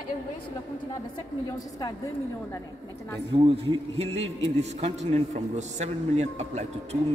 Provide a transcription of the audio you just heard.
Évolué sur le continent de 7 millions jusqu'à 2 millions d'années. Maintenant, And he lived in this continent from those 7 million up like to 2.